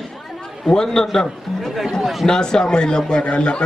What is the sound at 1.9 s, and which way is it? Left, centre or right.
Speech, centre.